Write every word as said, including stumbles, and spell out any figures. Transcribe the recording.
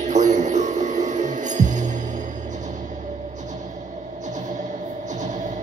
Clean.